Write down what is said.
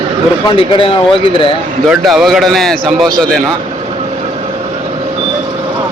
ಹುರ್ಕೊಂಡು ಈ ಕಡೆ ಹೋಗಿದ್ರೆ ದೊಡ್ಡ ಅವಘಡನೆ ಸಂಭವಿಸೋದೇನೋ.